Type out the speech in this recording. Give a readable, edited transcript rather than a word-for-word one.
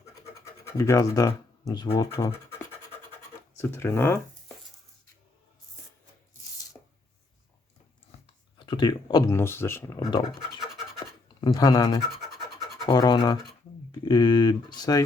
Gwiazda, złoto, cytryna. A tutaj od bonusy zaczniemy, od dołu. Banany, korona, safe.